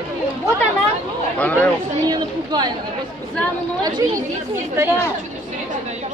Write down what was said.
Вот она. Понравился? Меня напугали. За мной. А что не здесь не стоишь? Что ты все время встаешь?